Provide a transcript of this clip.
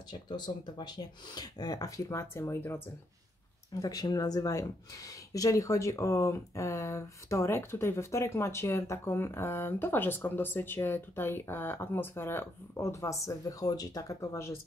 Jak to są te właśnie afirmacje, moi drodzy. Tak się nazywają. Jeżeli chodzi o wtorek, tutaj we wtorek macie taką towarzyską dosyć tutaj atmosferę, od Was wychodzi taka towarzyska.